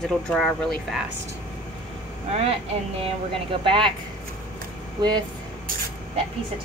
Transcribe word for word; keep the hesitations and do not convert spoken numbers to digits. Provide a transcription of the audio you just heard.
It'll dry really fast. All right, and then we're gonna go back with that piece of